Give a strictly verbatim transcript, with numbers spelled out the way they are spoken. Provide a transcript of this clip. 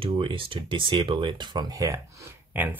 Do is to disable it from here. And